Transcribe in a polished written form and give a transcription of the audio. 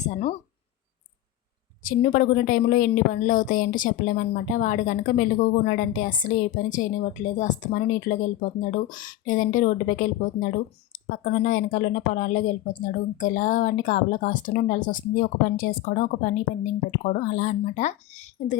చిన్ను పడుకునే టైంలో ఎన్ని పనులు అవుతాయంటే చెప్పలేమన్నమాట. వాడు కనుక మెలకువగా ఉన్నాడంటే అస్సలు ఏ పని చేయనివ్వట్లేదు. అస్తమానం నీటిలోకి వెళ్ళిపోతున్నాడు, లేదంటే రోడ్డుపైకి వెళ్ళిపోతున్నాడు, పక్కనున్న వెనకాల ఉన్న పొలాల్లోకి వెళ్ళిపోతున్నాడు. ఇంకా ఇలా వాడిని కాపలా కాస్తూనే ఉండాల్సి వస్తుంది. ఒక పని చేసుకోవడం, ఒక పని పెండింగ్ పెట్టుకోవడం అలా అనమాట.